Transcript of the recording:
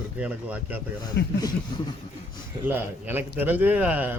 எனக்கு வாக்கியா தகராறு இல்லை. எனக்கு தெரிஞ்சு.